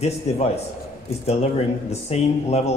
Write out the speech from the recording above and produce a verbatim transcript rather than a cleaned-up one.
This device is delivering the same level.